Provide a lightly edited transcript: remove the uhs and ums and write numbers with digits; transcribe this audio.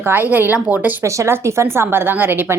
காய்கறிலாம் போட்டு ஸ்பெஷலாக டிஃபன் சாம்பார் தாங்க ரெடி பண்ணி.